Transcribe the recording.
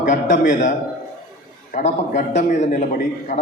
గడ్డ మీద, కడప గడ్డ మీద నిలబడి.